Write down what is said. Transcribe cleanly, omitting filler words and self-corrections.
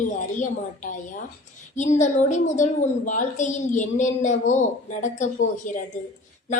நீ அறிய மாட்டாயா? இந்த நொடி முதல் உன் வாழ்க்கையில் என்னென்னவோ நடக்கப் போகிறது.